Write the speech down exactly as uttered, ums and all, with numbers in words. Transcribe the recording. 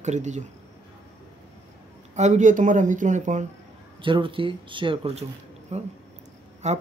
કરી દેજો. આ વિડીયો તમારા મિત્રોને પણ જરૂરથી શેર કરજો.